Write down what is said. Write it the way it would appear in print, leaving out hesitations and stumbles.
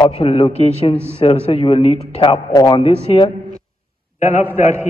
Option location services. You will need to tap on this here. Then after that,